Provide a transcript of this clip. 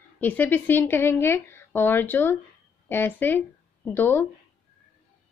इसे भी सीन कहेंगे। और जो ऐसे दो।